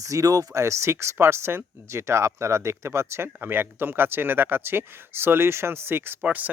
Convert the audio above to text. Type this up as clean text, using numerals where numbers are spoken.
0.6%, যেটা আপনারা দেখতে পাচ্ছেন, আমি একদম কাছে এনে দেখাচ্ছি, সলিউশন 6%।